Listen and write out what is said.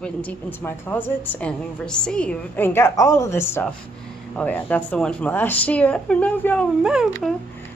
Went deep into my closet and got all of this stuff. Oh yeah, that's the one from last year. I don't know if y'all remember.